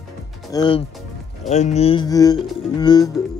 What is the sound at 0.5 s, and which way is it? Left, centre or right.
Speech, centre.